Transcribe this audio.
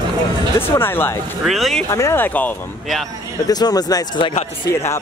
This one I like. Really? I mean, I like all of them. Yeah. But this one was nice because I got to see it happen.